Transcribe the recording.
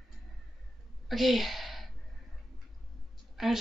Okay.